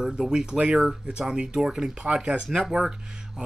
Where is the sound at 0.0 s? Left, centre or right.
Centre.